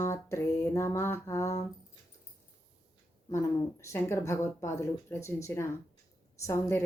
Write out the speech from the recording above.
మాత్రే నమః. మనము శంకర భగవత్పాదులు రచించిన సౌందర్య.